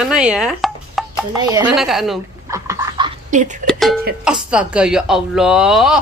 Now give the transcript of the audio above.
Mana ya? Mana ya? Mana Kak Anum? Lihat. Astaga ya Allah.